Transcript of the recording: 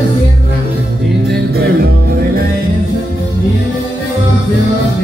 Sierra, en el pueblo de la S y en el negocio.